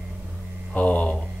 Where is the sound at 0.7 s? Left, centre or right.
Left.